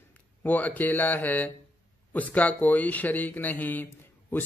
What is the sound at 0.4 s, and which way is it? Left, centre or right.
Speech, left.